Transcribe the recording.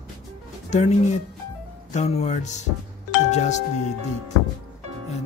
Turning it downwards, adjust the date. And